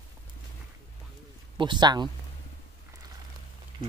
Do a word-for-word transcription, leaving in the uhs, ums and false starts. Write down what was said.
ពោះសាំង។